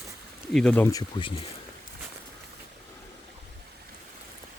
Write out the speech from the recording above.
I do domciu później.